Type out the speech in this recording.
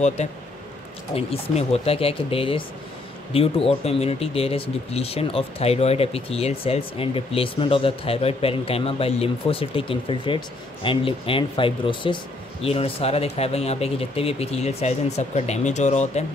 होता है। एंड इसमें होता क्या है कि there is due to autoimmunity there is depletion of thyroid epithelial cells and replacement of the thyroid parenchyma by lymphocytic infiltrates and fibrosis. ये इन्होंने सारा दिखाया हुआ है यहाँ पे कि जितने भी एपिथेलियल सेल्स हैं इन सबका डैमेज हो रहा होता है।